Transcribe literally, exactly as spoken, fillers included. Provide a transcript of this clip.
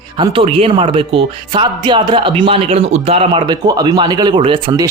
ಅಂಥವ್ರು ಏನು ಮಾಡಬೇಕು? ಸಾಧ್ಯ ಆದರೆ ಅಭಿಮಾನಿಗಳನ್ನು ಉದ್ಧಾರ ಮಾಡಬೇಕು, ಅಭಿಮಾನಿಗಳಿಗೆ ಒಳ್ಳೆಯ ಸಂದೇಶ.